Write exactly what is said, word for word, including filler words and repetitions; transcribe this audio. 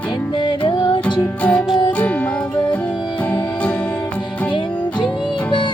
என்னை ரட்சிப்பவரும் அவரே. என் ஜீவ.